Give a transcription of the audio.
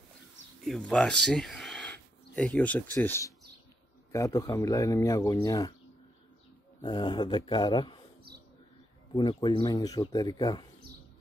Η βάση έχει ως εξής. Κάτω χαμηλά είναι μια γωνιά δεκάρα που είναι κολλημένη εσωτερικά.